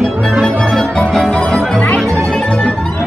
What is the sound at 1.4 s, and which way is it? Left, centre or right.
Speech, centre.